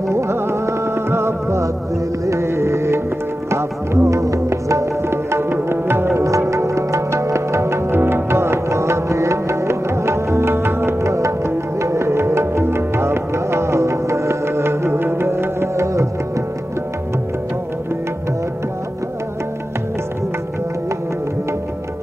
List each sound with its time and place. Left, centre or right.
0.1 s music: right